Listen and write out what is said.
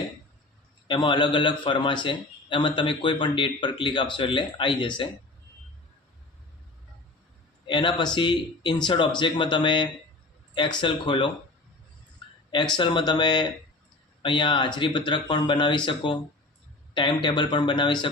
એમાં અલગ અલગ ફર્મા છે. એમાં તમે કોઈ પણ ડેટ પર ક્લિક આપશો એટલે આવી જશે. એના પછી ઇન્સર્ટ ઓબ્જેક્ટમાં તમે એક્સેલ ખોલો. એક્સેલમાં તમે અહીંયા હાજરી પત્રક પણ બનાવી શકો, ટાઈમ ટેબલ પણ બનાવી શકો.